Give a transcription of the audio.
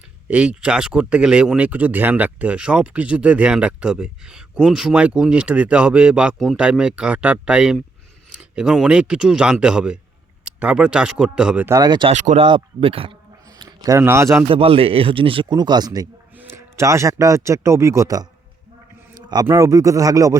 এই চাষ করতে গেলে অনেক কিছু ধ্যান রাখতে হয়, সব কিছুতে ধ্যান রাখতে হবে, কোন সময় কোন জিনিসটা দিতে হবে বা কোন টাইমে কাটার টাইম, এখানে অনেক কিছু জানতে হবে, তারপরে চাষ করতে হবে। তার আগে চাষ করা বেকার, কেন না জানতে পারলে এইসব জিনিসের কোনো কাজ নেই। চাষ একটা হচ্ছে একটা অভিজ্ঞতা, আপনার অভিজ্ঞতা থাকলে অবশ্যই।